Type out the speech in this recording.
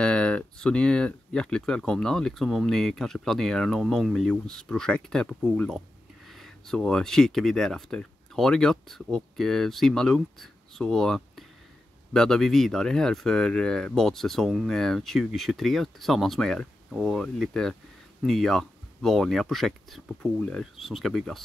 Så ni är hjärtligt välkomna, liksom om ni kanske planerar någon mångmiljonsprojekt här på pool då. Så kikar vi därefter. Ha det gött och simma lugnt, så bäddar vi vidare här för badsäsong 2023 tillsammans med er och lite nya vanliga projekt på pooler som ska byggas.